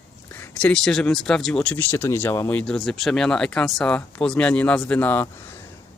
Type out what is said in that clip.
Chcieliście, żebym sprawdził, oczywiście to nie działa, moi drodzy. Przemiana Ekansa po zmianie nazwy na